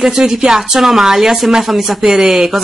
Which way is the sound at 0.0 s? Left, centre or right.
Centre.